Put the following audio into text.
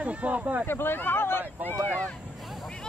Fall back. They're blue, call it. Fall back.